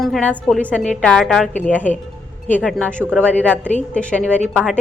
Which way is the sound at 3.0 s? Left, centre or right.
Centre.